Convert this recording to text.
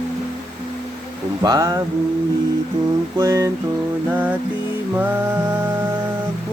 Kung paboritong kwento natin.